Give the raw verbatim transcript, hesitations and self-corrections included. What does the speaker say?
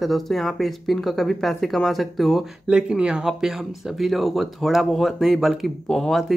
दोस्तों यहाँ पे स्पिन का कभी पैसे कमा सकते हो, लेकिन यहाँ पे हम सभी लोगों को थोड़ा बहुत नहीं बल्कि बहुत ही।